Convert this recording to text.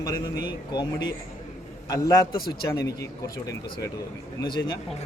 പറയുന്നത് നീ കോമഡി അല്ലാത്ത സ്വിച്ചാണ് എനിക്ക് കുറച്ചുകൂടെ ഇമ്പ്രസീവായിട്ട് തോന്നിയത്. എന്ന് വെച്ച് കഴിഞ്ഞാൽ.